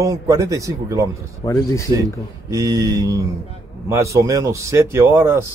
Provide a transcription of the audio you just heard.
São 45 quilômetros. 45. Sim. E em mais ou menos 7 horas.